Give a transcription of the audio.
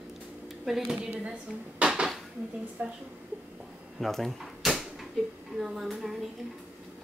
What did you do to this one? Anything special? Nothing. No lemon or anything?